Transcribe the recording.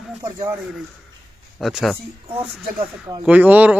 ऊपर जा नहीं रही। अच्छा, किसी और जगह से काट। कोई और।